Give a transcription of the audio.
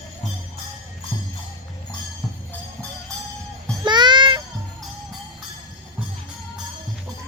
মা।